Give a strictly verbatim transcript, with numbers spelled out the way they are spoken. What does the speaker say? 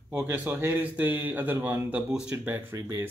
Okay, so here is the other one, the boosted battery base.